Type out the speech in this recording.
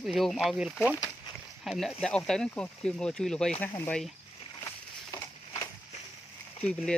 យកមកឲ្យវាលពន់ហើយម្នាក់ដែលអស់ទៅហ្នឹងក៏យើងក៏ជួយល្វីខ្លះដើម្បីជួយពលា។